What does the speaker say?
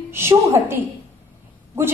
શું હતી?